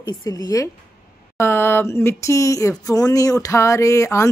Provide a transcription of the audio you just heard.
इसलिए मिट्टी फ़ोन नहीं उठा रहे।